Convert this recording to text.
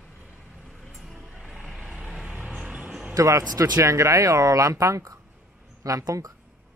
Towards to Chiang Rai or Lampang.